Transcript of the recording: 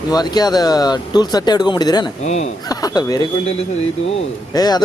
ನೀವು ಅದಕ್ಕೆ ಅದು ಟೂಲ್ ಸಟ್ಟೆ ಹಿಡ್ಕೊಂಡ್ಬಿಟ್ಟಿದ್ದೀರೇನು? ಹ್ಞೂ. Very good. ಇದು. ಏ ಅದು.